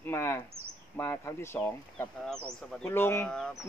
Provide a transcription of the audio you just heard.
มาครั้งที่สองกับ ครับผมสวัสดี คุณลุง ครับ